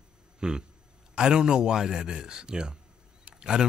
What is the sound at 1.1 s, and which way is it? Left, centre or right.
Speech, centre.